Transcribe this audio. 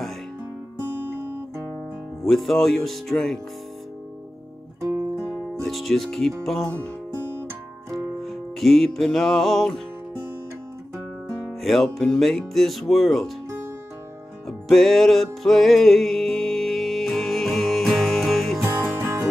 With all your strength. Let's just keep on keeping on, helping make this world a better place.